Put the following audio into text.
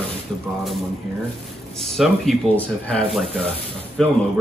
With the bottom one here. Some people's have had like a film over.